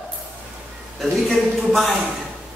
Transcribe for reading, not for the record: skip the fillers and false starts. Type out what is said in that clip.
That He can provide.